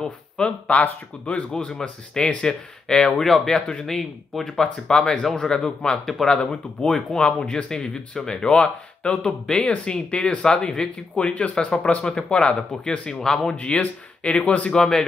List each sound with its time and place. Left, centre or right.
0.0 s speech: left
1.5 s speech: centre
13.6 s speech: left
14.7 s speech: centre